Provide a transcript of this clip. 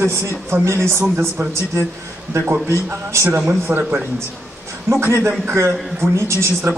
Familii sunt despărțite de copii și rămân fără părinți. Nu credem că bunicii și străbunicii